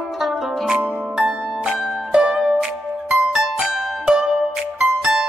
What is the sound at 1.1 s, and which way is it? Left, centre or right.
Music, centre.